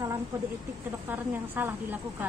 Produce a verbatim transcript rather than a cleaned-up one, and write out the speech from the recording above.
Kesalahan kode etik kedokteran yang salah dilakukan.